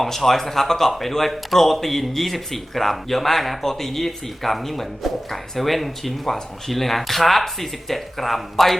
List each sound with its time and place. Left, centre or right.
0.0 s speech: centre